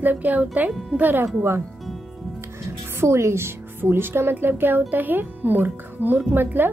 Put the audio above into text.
मतलब क्या होता है? भरा हुआ। फूलिश, फूलिश का मतलब क्या होता है? मूर्ख। मूर्ख मतलब।